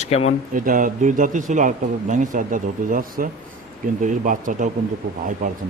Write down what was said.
কেমন? এটা দুই দাঁতই ছিল, আরেকটা দাঁত ভেঙে চার দাঁত হতে যাচ্ছে, কিন্তু এর বাচ্চাটাও কিন্তু খুব হাই পার্সেন্ট।